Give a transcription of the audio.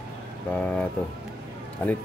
Kato. Ani.